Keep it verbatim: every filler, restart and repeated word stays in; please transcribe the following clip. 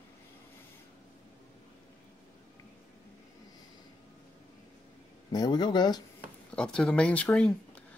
There we go, guys. Up to the main screen.